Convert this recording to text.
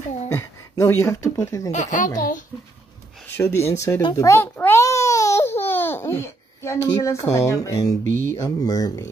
No, you have to put it in the camera. Okay. Show the inside of the book. Wait, wait. Keep Ano mo lang sa kanya, calm and be a mermaid.